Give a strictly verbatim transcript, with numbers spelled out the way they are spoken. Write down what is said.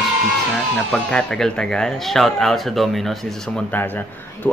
Pizza na pagkatagal-tagal. Shout out sa Domino's dito sa Montaza.